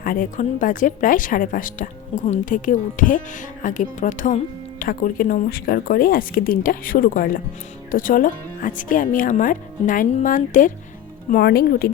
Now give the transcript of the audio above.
আর এখন বাজে প্রায় 5:30। ঘুম থেকে উঠে আগে প্রথম ঠাকুরকে নমস্কার করে আজকে দিনটা শুরু করলাম। তো চলো, আজকে আমি আমার 9 মান্থের মর্নিং রুটিন।